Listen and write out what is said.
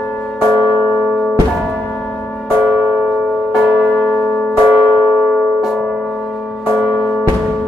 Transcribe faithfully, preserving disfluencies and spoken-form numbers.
(no speech)